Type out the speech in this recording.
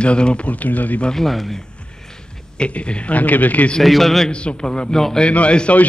Date l'opportunità di parlare. Anche perché sei un... Non è che sto parlando. No, stavo